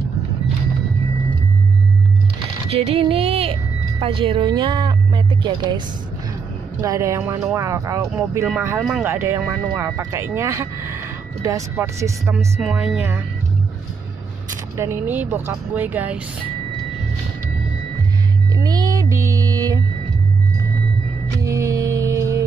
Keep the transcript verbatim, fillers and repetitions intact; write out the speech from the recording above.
Jadi ini Pajero-nya matic ya guys, nggak ada yang manual. Kalau mobil mahal mah nggak ada yang manual, pakainya udah sport system semuanya. Dan ini bokap gue guys. Ini di di.